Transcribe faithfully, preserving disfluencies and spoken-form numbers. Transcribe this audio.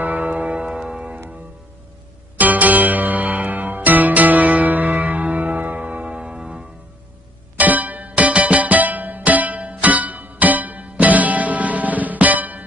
(no speech)